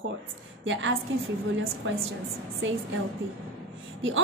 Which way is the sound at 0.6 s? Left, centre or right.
Right.